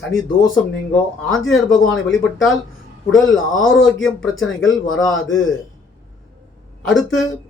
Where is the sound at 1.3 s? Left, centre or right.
Centre.